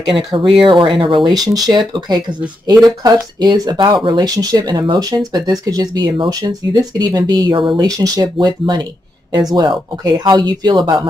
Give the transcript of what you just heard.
In a career or in a relationship, okay, because this Eight of Cups is about relationship and emotions, but this could just be emotions. This could even be your relationship with money as well, okay, how you feel about money.